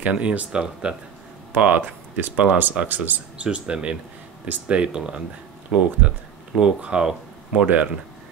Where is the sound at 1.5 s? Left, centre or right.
Right.